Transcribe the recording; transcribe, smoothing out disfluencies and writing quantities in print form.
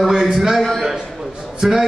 The way, tonight.